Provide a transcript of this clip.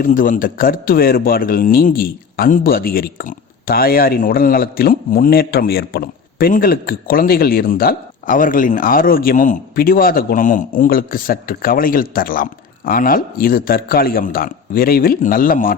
இருந்து வந்த கருத்து வேறுபாடுகள் நீங்கி அன்பு அதிகரிக்கும். தாயாரின் உடல் நலத்திலும் முன்னேற்றம் ஏற்படும். பெண்களுக்கு குழந்தைகள் இருந்தால் அவர்களின் ஆரோக்கியமும் பிடிவாத குணமும் உங்களுக்கு சற்று கவலைகள் தரலாம். ஆனால் இது தற்காலிகம்தான். விரைவில் நல்ல மாற்றம்.